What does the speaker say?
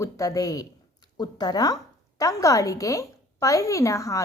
ಉತ್ತರ: ತಂಗಾಳಿಗೆ, ಪೈರಿನ.